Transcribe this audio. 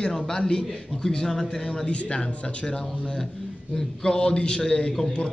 Erano balli in cui bisognava mantenere una distanza, c'era un codice.